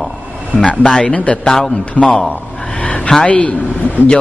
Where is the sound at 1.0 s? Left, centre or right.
Left.